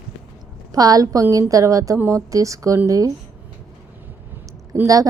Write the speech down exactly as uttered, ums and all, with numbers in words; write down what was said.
పాలు పొంగిన తర్వాత మూత తీసుకోండి. ఇందాక.